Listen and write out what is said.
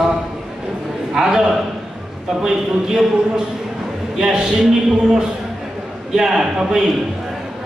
आज तपाईँ टोकियो पुग्नुहोस् या सिडनी पुग्नुहोस् या तपाईँ।